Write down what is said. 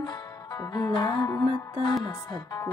Ug nagmata na sad ko.